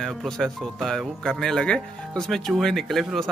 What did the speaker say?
Process होता है वो करने लगे, तो उसमें चूहे निकले। फिर वो।